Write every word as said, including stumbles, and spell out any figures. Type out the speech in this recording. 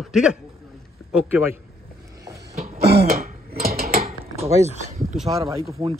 ठीक है, ओके भाई। तो भाई तुषार भाई को फोन।